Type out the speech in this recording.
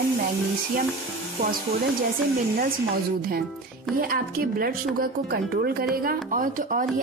Magnesium, phosphorus जैसे minerals मौजूद हैं। ये आपके ब्लड शुगर को कंट्रोल करेगा और तो और ये।